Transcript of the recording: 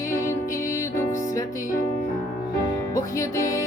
І Дух Святий, Бог єдиний.